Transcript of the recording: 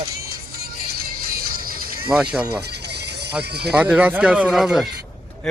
Maşallah. Hadi rast gelsin abi.